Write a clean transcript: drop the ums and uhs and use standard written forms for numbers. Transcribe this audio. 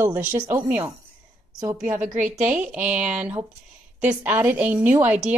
Delicious oatmeal. So hope you have a great day and hope this added a new idea.